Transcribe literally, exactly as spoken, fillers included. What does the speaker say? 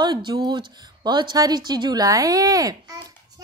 और जूस, बहुत सारी चीज लाए हैं। अच्छा।